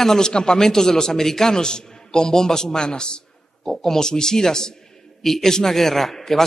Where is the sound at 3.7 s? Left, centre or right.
Centre.